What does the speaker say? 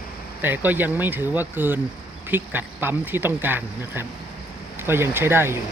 แต่ก็ยังไม่ถือว่าเกินพิกัดปั๊มที่ต้องการนะครับ ก็ยังใช้ได้อยู่